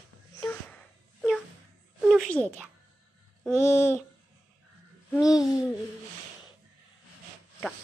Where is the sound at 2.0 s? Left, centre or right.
Centre.